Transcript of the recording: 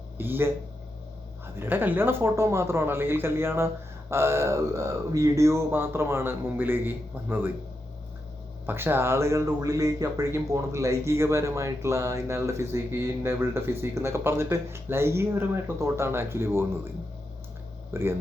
ഇല്ല. അവരുടെ കല്യാണ ഫോട്ടോ മാത്രമാണ്, അല്ലെങ്കിൽ കല്യാണ വീഡിയോ മാത്രമാണ് മുമ്പിലേക്ക് വന്നത്. പക്ഷെ ആളുകളുടെ ഉള്ളിലേക്ക് അപ്പോഴേക്കും പോണത് ലൈംഗികപരമായിട്ടുള്ള ഇന്നയാളുടെ ഫിസിക്ക്, ഇന്നവളുടെ ഫിസിക്ക് എന്നൊക്കെ പറഞ്ഞിട്ട് ലൈംഗികപരമായിട്ടുള്ള തോട്ടാണ് ആക്ച്വലി പോകുന്നത്. ഇവർക്ക്.